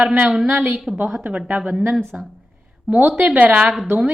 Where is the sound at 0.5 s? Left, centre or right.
Right.